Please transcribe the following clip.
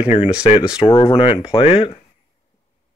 You're going to stay at the store overnight and play it?